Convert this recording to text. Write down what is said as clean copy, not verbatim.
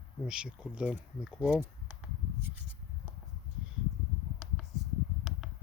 Mi się kurde mykło.